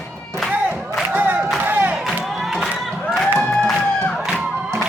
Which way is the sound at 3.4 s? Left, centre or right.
Centre.